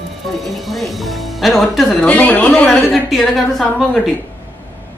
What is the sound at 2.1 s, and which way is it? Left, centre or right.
Speech, centre.